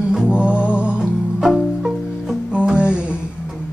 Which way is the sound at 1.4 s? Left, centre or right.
Centre.